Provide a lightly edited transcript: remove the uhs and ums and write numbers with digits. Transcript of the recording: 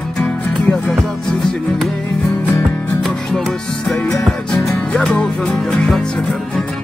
и оказаться сильнее. Но чтобы стоять, я должен держаться вернее.